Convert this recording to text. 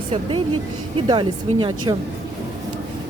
59. І далі свиняча.